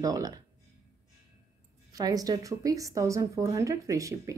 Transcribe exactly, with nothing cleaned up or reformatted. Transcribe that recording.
Dollar. Priced at rupees thousand four hundred, free shipping.